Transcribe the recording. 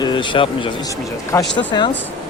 Şey yapmayacağız, içmeyeceğiz. Kaçta seans?